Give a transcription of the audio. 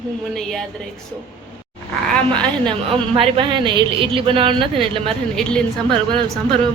હું મને યાદ રાખશો. આમાં હે ને મારી પાસે ને ઇડલી બનાવવાનું નથી ને, એટલે મારે ને ઇડલીને સાંભાર બનાવ, સાંભાર.